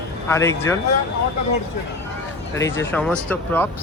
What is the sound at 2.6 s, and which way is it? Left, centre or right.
Speech, centre.